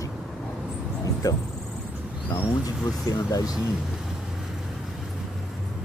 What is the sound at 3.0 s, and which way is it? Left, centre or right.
Speech, left.